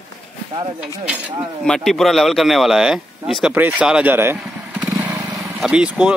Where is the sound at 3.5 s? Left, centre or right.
Right.